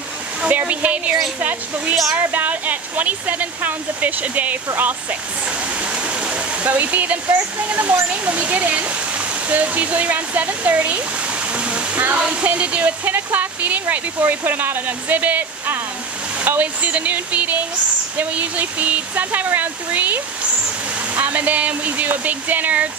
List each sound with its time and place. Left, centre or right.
0.5 s speech: right
5.8 s speech: right
11.5 s waterfall: right
12.2 s speech: right